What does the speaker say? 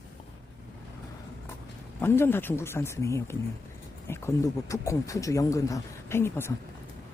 완전 다 중국산 쓰네 여기는. 네, 건두부, 푸콩, 푸주, 연근 다 팽이버섯.